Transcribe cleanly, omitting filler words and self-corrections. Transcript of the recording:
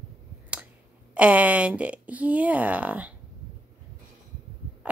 And yeah.